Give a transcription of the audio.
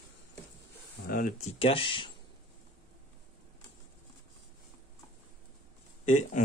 Voilà le petit cache. Et on